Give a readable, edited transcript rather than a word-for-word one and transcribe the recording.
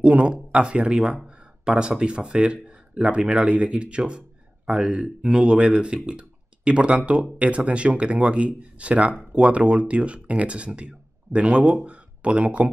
1 hacia arriba para satisfacer la primera ley de Kirchhoff al nudo B del circuito. Y por tanto, esta tensión que tengo aquí será 4 voltios en este sentido. De nuevo, podemos